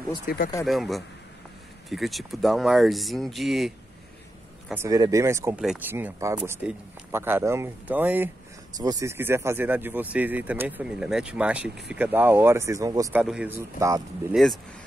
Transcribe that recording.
Gostei pra caramba. Fica tipo, dá um arzinho de... A caçaveira é bem mais completinha, pá, gostei pra caramba. Então aí, se vocês quiserem fazer na de vocês aí também, família, mete marcha aí que fica da hora, vocês vão gostar do resultado, beleza?